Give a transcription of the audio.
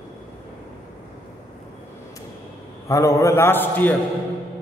હાલો, હવે last year.